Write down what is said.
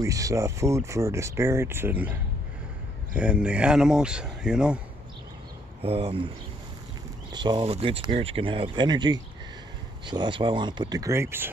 Food for the spirits and the animals, you know. So all the good spirits can have energy. So that's why I want to put the grapes.